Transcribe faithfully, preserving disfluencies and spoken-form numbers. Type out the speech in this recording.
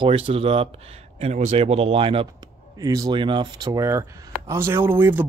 Hoisted it up, and it was able to line up easily enough to where I was able to weave the